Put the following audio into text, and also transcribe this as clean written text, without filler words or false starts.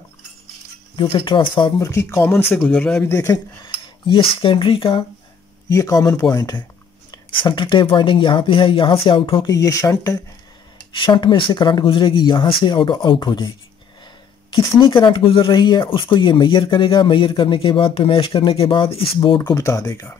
जो कि ट्रांसफार्मर की कॉमन से गुजर रहा है। अभी देखें, ये सेकेंडरी का ये कॉमन पॉइंट है, centre tap winding यहाँ पे है, यहाँ से आउट होके ये शंट है, शंट में से करंट गुजरेगी, यहाँ से आउट हो जाएगी। कितनी करंट गुजर रही है उसको ये मेजर करेगा, मेजर करने के बाद, पैमाइश करने के बाद इस बोर्ड को बता देगा।